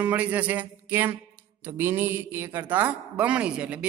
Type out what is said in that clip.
મળી જશે. કેમ? તો બીની એ કરતાં બમણી છે, એટલે બે.